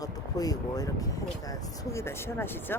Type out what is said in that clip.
것도 보이고 이렇게 하니까 속이 다 시원하시죠?